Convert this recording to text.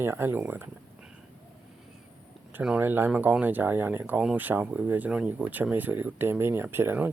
အဲ့လိုပဲခင်ဗျ။ကျွန်တော်လည်း line မကောင်းတဲ့ကြားတွေကနေအကောင်းဆုံးရှာဖွေပြီးတော့ကျွန်တော်ညီကိုချစ်မိတ်ဆွေတွေကိုတင်ပေးနေတာဖြစ်တယ်နော်။